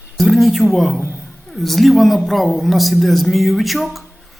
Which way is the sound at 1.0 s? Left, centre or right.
Right.